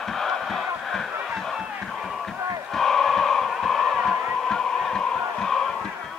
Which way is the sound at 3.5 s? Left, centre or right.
Centre.